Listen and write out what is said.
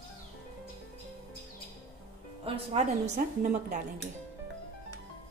और स्वाद अनुसार नमक डालेंगे।